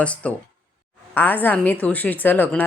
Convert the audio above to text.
असतो. आज आम्ही तुळशीचं लग्न.